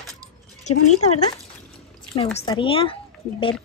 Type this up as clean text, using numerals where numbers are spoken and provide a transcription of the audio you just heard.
Qué bonita, ¿verdad? Me gustaría ver.